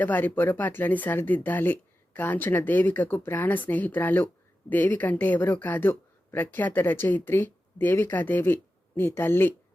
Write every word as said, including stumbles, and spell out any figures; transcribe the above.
వారి పొరపాట్లని సరిదిద్దాలి. కాంచన దేవికకు ప్రాణ స్నేహితురాలు. దేవికంటే ఎవరో కాదు, ప్రఖ్యాత రచయిత్రి దేవికాదేవి, నీ తల్లి.